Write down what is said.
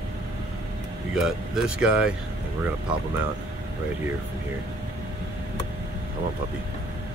We got this guy, and we're gonna pop him out right here from here. Come on, puppy.